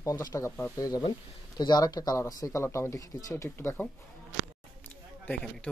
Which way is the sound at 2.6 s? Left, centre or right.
Left.